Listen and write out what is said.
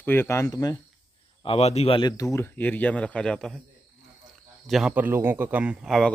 को एकांत में आबादी वाले दूर एरिया में रखा जाता है, जहाँ पर लोगों का कम आवागमन।